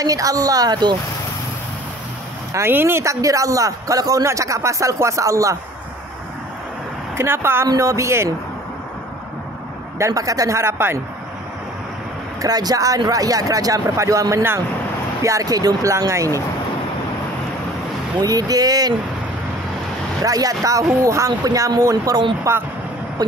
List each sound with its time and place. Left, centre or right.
0.0 s speech: right
2.5 s a man's voice: right
7.2 s speech: right
7.6 s a man's voice: right
9.9 s a man's voice: right
12.4 s speech: right
18.2 s speech: right
20.2 s speech: right
22.5 s a man's voice: right